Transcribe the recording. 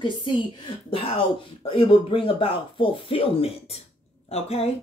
Could see how it would bring about fulfillment. Okay?